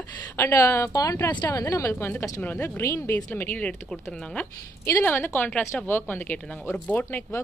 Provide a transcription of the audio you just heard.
And கான்ட்ராஸ்ட்டாக வந்து நம்மளுக்கு வந்து கஸ்டமர் வந்து க்ரீன் பேஸில் மெட்டீரியல் எடுத்து கொடுத்துருந்தாங்க. இதில் வந்து கான்ட்ராஸ்ட்டாக ஒர்க் வந்து கேட்டிருந்தாங்க. ஒரு boat neck work.